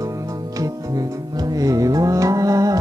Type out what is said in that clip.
คิดถึงไม่ไหว